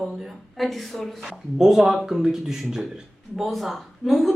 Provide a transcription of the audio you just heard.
Oluyor. Hadi soru. Boza hakkındaki düşünceleri. Boza. Nohut.